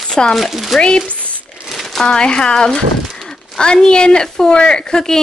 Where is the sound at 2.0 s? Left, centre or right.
Left.